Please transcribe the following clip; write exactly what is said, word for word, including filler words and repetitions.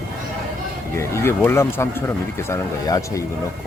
이게 이게 월남쌈처럼 이렇게 싸는 거예요. 야채 이거 넣고.